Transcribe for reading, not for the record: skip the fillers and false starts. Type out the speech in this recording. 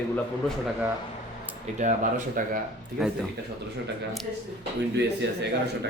এগুলা 1500 টাকা, এটা 1200 টাকা, ঠিক আছে? এটা 1700 টাকা। উইন্ডো এসি আছে 1100 টাকা।